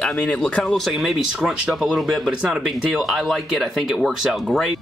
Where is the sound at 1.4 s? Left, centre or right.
Centre.